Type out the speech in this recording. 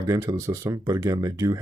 Into the system, but again, they do